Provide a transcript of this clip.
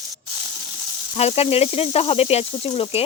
হালকা নেড়ে চেড়ে দিতে হবে পেঁয়াজ কুচিগুলোকে।